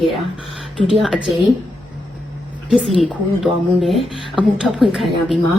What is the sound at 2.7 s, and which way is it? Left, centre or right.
Speech, centre.